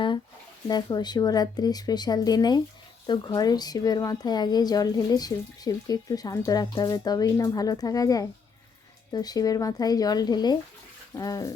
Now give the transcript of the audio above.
দেখো শিবরাত্রি স্পেশাল দিনে তো ঘরের শিবের মাথায় আগে জল ঢেলে শিবকে একটু শান্ত রাখতে হবে, তবেই না ভালো থাকা যায়। তো শিবের মাথায় জল ঢেলে।